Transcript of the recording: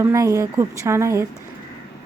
नाही आहे, खूप छान आहेत.